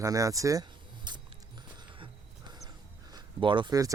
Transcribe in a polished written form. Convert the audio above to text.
এখানে আছে বরফের।